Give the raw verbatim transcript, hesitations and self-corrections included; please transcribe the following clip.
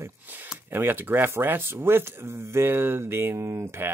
And we got the Graf Rats with Vildin Pack.